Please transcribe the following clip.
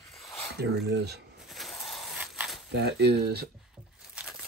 There it is. That is